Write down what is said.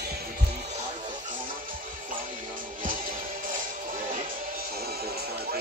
MVP twice, a former Cy Young Award winner. Today, the Colt will be.